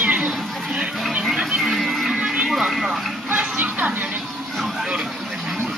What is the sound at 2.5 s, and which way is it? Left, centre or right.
Vehicle, centre.